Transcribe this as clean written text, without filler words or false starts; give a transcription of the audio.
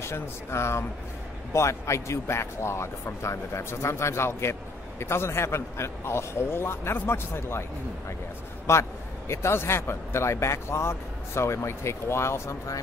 But I do backlog from time to time. So sometimes I'll get, it doesn't happen a whole lot, not as much as I'd like, I guess. But it does happen that I backlog, so it might take a while sometimes.